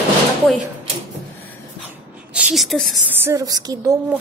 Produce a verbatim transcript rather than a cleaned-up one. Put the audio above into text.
Такой чисто СССРовский дом.